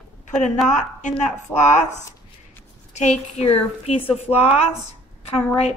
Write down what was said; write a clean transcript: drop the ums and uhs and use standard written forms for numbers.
Put a knot in that floss. Take your piece of floss, come right